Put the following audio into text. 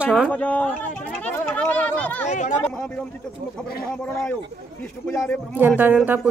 ଯେନ୍ତା ଯେନ୍ତା।